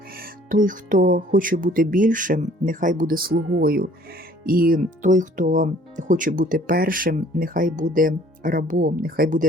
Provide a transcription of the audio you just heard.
Той, хто хоче бути більшим, нехай буде слугою, і той, хто хоче бути першим, нехай буде рабом, нехай буде.